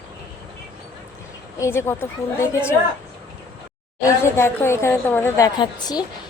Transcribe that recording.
এই যে কত ফুল দেখেছো? এই যে দেখো, এখানে তোমাদের দেখাচ্ছি।